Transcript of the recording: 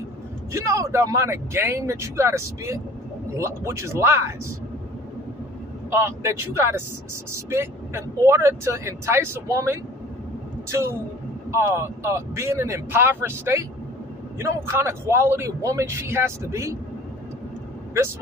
You know the amount of game that you got to spit, which is lies, that you got to spit in order to entice a woman to be in an impoverished state? You know what kind of quality of woman she has to be? This is